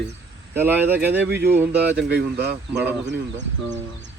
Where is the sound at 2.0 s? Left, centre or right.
Right.